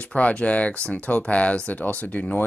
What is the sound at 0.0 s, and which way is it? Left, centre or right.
Speech, left.